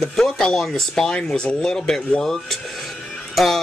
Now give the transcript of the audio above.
The book along the spine was a little bit worked.